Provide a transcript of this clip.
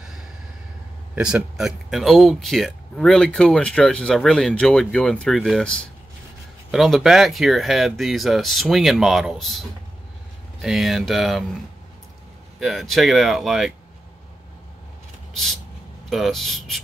It's an old kit. Really cool instructions. I really enjoyed going through this. But on the back here, it had these swinging models. And yeah, check it out, like